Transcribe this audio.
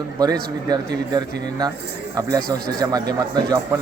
बरेच विद्यार्थी विद्यार्थिनींना आपल्या संस्थेच्या माध्यमातून जॉब पण.